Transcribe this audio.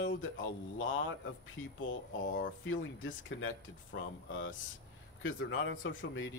Know that a lot of people are feeling disconnected from us because they're not on social media.